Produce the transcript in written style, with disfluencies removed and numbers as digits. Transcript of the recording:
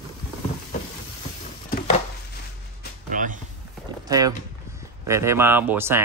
Rồi, tiếp theo về thêm bộ sạc.